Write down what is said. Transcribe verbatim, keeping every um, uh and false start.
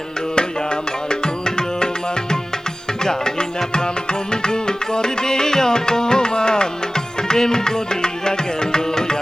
আমার কুলমান। জানি না প্রাণ বন্ধু করবে অপমান, প্রেম করিয়া গেল।